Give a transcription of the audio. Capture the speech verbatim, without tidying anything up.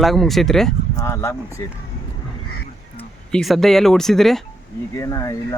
Log ಮುಗ್ಸೈತ್ರಿ? ಹಾಂ, log ಮುಗಿಸೈತಿ. ಈಗ ಸದ್ಯ ಎಲ್ಲಿ ಓಡಿಸಿದ್ರಿ? ಈಗೇನ ಇಲ್ಲ.